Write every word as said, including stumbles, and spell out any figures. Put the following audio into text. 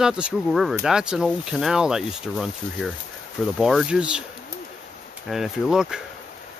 Not the Schuylkill River. That's an old canal that used to run through here for the barges. And if you look,